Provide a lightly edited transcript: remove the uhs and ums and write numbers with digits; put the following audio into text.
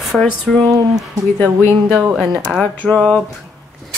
First room with a window and wardrobe.